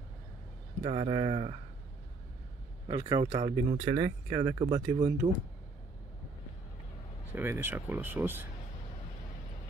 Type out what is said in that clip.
Dar îl caută albinuțele, chiar dacă bate vântul. Se vede și acolo sus.